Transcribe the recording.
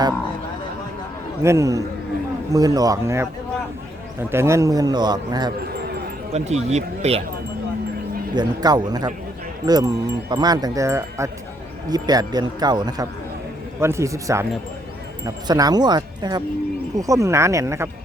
เงิน หมื่นออกนะครับ ตั้งแต่เงินหมื่นออกนะครับ วันที่28เดือน9นะครับ เริ่มประมาณตั้งแต่28เดือน9นะครับ วันที่13เนี่ย นะครับสนามงัวนะครับ ผู้คนหนาแน่นนะครับ